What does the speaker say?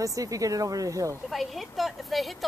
Let's see if you get it over the hill. If they hit the